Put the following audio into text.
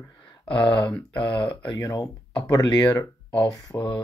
you know, upper layer of